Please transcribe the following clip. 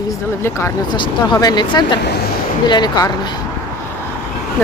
Їздили в лікарню. Це ж торговельний центр біля лікарні.